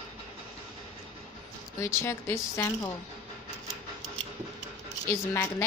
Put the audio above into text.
We check this sample. Is magnetic.